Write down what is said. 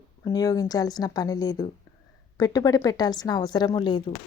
వినియోగించాల్సిన పని లేదు, పెట్టుబడి పెట్టాల్సిన అవసరము లేదు.